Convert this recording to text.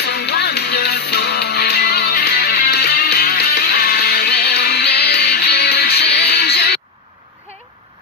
So wonderful. I will make you change your